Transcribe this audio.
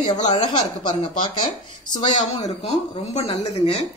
எவ்வளவு அழகா இருக்கு பாருங்க, பார்க்க சுவையாகவும் இருக்கும், ரொம்ப நல்லதுங்க.